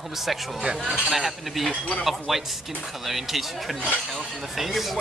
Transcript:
Homosexual, and I happen to be of white skin color, in case you couldn't tell from the face.